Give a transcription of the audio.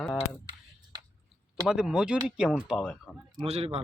আর তোমাদের মজুরি কেমন পাও এখন? মজুরি ভালো।